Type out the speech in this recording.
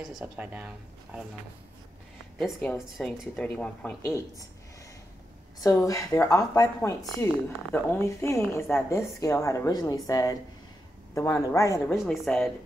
Is this upside down? I don't know. This scale is saying 231.8. So they're off by 0.2. The only thing is that this scale had originally said, the one on the right had originally said